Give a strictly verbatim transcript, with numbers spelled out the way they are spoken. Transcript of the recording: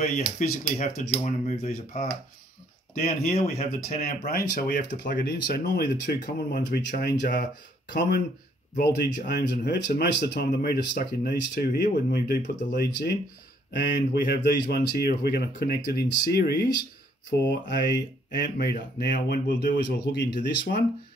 Where you physically have to join and move these apart. Down here we have the ten amp range, so we have to plug it in. So normally the two common ones we change are common, voltage, ohms and hertz. And most of the time the meter's stuck in these two here when we do put the leads in. And we have these ones here if we're gonna connect it in series for a amp meter. Now what we'll do is we'll hook into this one.